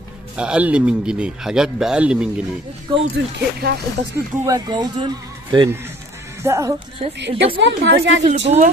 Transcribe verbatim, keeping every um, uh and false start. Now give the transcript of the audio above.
أقل من جنيه، حاجات بأقل من جنيه. Golden Kit Kat، البسكوت جوه golden. فين؟ ده اهو، شايف البسكوت البسكوت اللي جوه.